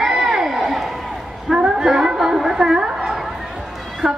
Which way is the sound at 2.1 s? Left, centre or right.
Centre.